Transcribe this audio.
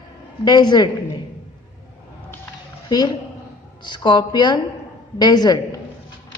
Desert में। फिर scorpion desert.